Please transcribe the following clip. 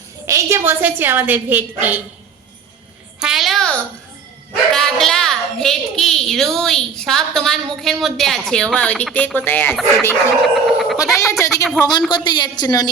এই যে বসেছে আমাদের ভেটকি। হ্যালো কাতলা, ভেটকি, রুই সব তোমার মুখের মধ্যে আছে। ও বা ওই দিক থেকে কোথায় আসছে দেখি, কোথায় যাচ্ছে? ওদিকে ভ্রমণ করতে যাচ্ছে ননি।